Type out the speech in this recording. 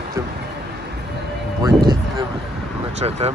Tym błękitnym meczetem.